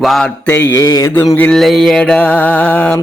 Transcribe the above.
வார்த்தை ஏதும் இல்லையடா.